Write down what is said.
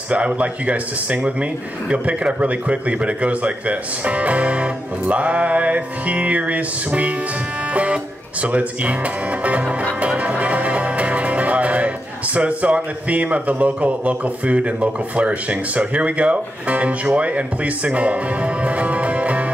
I would like you guys to sing with me. You'll pick it up really quickly, but it goes like this. Life here is sweet, so let's eat. All right. So it's on the theme of the local food and local flourishing. So here we go. Enjoy and please sing along.